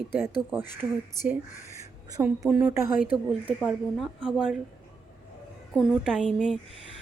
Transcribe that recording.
এত কষ্ট হচ্ছে, সম্পূর্ণটা হয়তো বলতে পারবো না, আবার কোনো টাইমে।